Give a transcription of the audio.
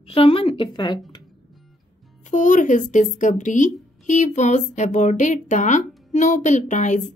Raman effect. For his discovery, he was awarded the Nobel Prize.